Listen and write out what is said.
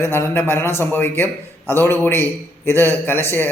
നടന്റെ മരണം സംഭവിക്കും. അതോടുകൂടി ഇത്.